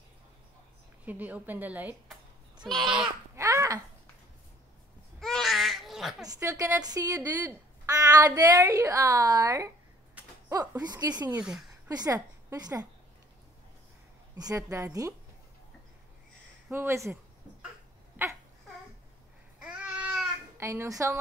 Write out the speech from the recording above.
Should we open the light? So dark. Ah! Still cannot see you, dude. Ah, there you are. Oh, who's kissing you there? Who's that? Who's that? Is that Daddy? Who was it? Ah! I know someone.